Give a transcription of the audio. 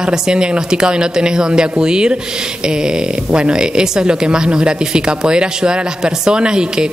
Recién diagnosticado y no tenés dónde acudir, bueno, eso es lo que más nos gratifica, poder ayudar a las personas y que